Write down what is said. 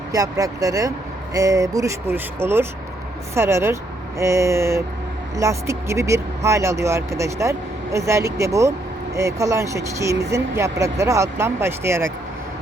Yaprakları buruş buruş olur, sararır, lastik gibi bir hal alıyor arkadaşlar. Özellikle bu kalanşo çiçeğimizin yaprakları alttan başlayarak.